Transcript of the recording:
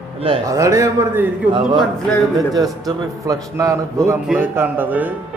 അല്ലേ? അതാണ് ഞാൻ പറഞ്ഞത്, എനിക്കൊന്നും മനസ്സിലാകുന്നില്ല. ജസ്റ്റ് റിഫ്ലക്ഷൻ ആണ് ഇപ്പൊ നമ്മൾ കണ്ടത്.